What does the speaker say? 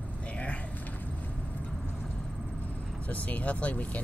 There. So see, hopefully we can.